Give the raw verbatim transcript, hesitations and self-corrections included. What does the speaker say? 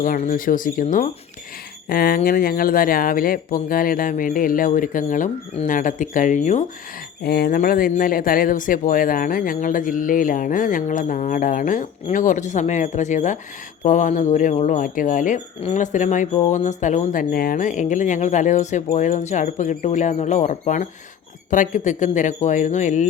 സുഖമാണെന്ന് വിശ്വസിക്കുന്നു. അങ്ങനെ ഞങ്ങളിതാ രാവിലെ പൊങ്കാലയിടാൻ വേണ്ടി എല്ലാ ഒരുക്കങ്ങളും നടത്തി കഴിഞ്ഞു. നമ്മളത് ഇന്നലെ തലേ ദിവസമേ പോയതാണ്. ഞങ്ങളുടെ ജില്ലയിലാണ്, ഞങ്ങളുടെ നാടാണ്. ഞങ്ങൾ കുറച്ച് സമയം യാത്ര ചെയ്താൽ പോകാവുന്ന ദൂരമേ ഉള്ളൂ ആറ്റുകാൽ. ഞങ്ങൾ സ്ഥിരമായി പോകുന്ന സ്ഥലവും തന്നെയാണ്. എങ്കിലും ഞങ്ങൾ തലേ ദിവസമേ പോയതെന്ന് വെച്ചാൽ അടുപ്പ് കിട്ടൂല എന്നുള്ള ഉറപ്പാണ്. അത്രയ്ക്ക് തിക്കും തിരക്കുമായിരുന്നു.